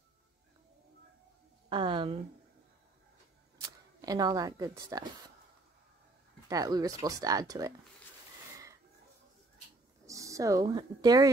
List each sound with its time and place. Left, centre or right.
1.7 s a sound: right
3.6 s speech: centre
6.5 s speech: centre
10.0 s speech: centre